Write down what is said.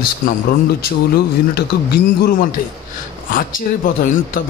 తెలుసుకున్నాం. రెండు చెవులు వినుటకు గింగురుమంటాయి. ఆశ్చర్యపోతాం, ఇంత.